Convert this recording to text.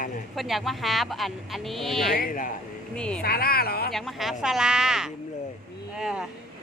เพิ่นอยากมาหาอันนี้ นี่ล่ะ นี่ ซาร่าเหรอ อยากมาหาซาลา ยิ้มเลย เออ